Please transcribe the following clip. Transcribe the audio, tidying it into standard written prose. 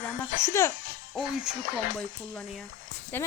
Bak şu da o üçlü komboyu kullanıyor. Demek.